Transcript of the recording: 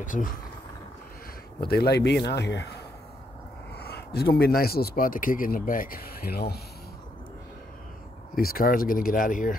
Too. But they like being out here. It's gonna be a nice little spot to kick it in the back, you know. These cars are gonna get out of here.